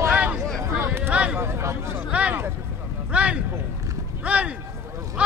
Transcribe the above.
Ready, ready, ready, ready.